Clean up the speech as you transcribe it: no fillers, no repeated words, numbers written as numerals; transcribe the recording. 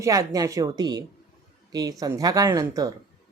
आज्ञा अशी होती की संध्याकाळनंतर.